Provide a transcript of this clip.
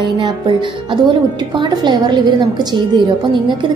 Pineapple, അതുപോലെ ഒരുപാട് ഫ്ലേവറിൽ ഇവർ നമുക്ക് ചെയ്തു തരും. അപ്പോൾ നിങ്ങൾക്കിത്